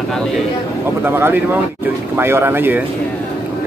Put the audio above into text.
Oke. Oh, pertama kali ini memang di Kemayoran aja ya? Iya.